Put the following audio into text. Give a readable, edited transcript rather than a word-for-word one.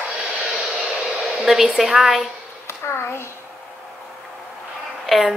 Livy, say hi. Hi. And